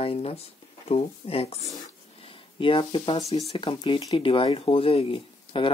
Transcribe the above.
Minus 2x। ये आपके पास इससे कम्प्लीटली डिवाइड हो जाएगी। अगर।